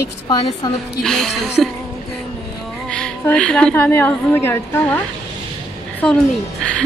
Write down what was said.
Kütüphane sanıp girmeye çalıştık. Sonra kıraathane yazdığını gördük ama sorun değil.